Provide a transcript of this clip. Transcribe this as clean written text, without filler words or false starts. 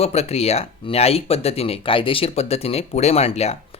प्रक्रिया न्यायिक पद्धतीने, कायदेशीर पद्धतीने पुढे मांडल्या.